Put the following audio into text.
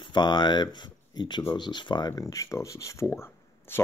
5. Each of those is 5, and each of those is 4. So.